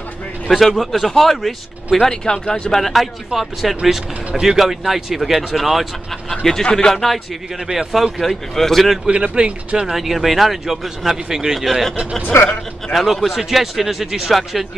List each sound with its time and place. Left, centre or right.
0.5 s a man's voice: centre
2.0 s speech: centre
2.7 s a man's voice: centre
6.6 s speech: centre
7.9 s a man's voice: centre
9.0 s speech: right
9.9 s a man's voice: centre
11.6 s a man's voice: centre
12.3 s a man's voice: left
12.9 s speech: centre